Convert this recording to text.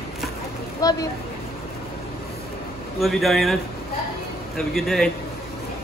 Love you. Love you, Diana. Have a good day.